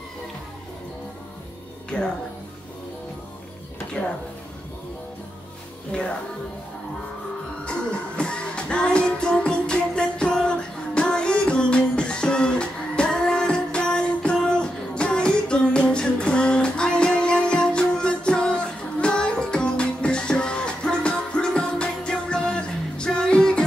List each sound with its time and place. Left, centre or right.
1.9 s speech: centre
5.9 s music: centre
8.2 s music: centre